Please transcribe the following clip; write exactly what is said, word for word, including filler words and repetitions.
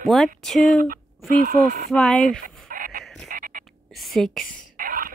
One, two, three, four, five, six.